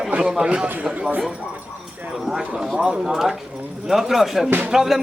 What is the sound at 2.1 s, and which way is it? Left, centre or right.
Speech, centre.